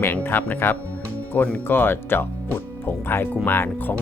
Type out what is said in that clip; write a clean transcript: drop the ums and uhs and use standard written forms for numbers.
แมงทับนะครับ ก้นก็เจาะอุดผงพายกุมารของ